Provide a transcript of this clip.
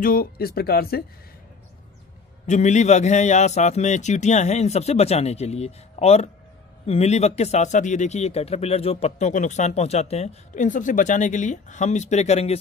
जो इस प्रकार से जो मिलीबग हैं या साथ में चींटियां हैं, इन सबसे बचाने के लिए। और मिलीबग के साथ साथ ये देखिए ये कैटरपिलर जो पत्तों को नुकसान पहुंचाते हैं, तो इन सब से बचाने के लिए हम स्प्रे करेंगे।